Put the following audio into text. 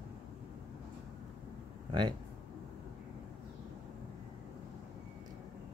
Right.